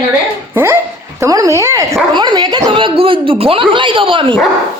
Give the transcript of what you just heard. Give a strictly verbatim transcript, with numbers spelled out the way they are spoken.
হ্যাঁ, তোমার মেয়ে, তোমার মেয়েকে তোমার গণা খোলাই দেবো আমি।